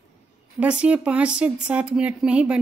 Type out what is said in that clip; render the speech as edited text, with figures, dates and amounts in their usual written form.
बस ये 5 से 7 मिनट में ही बन।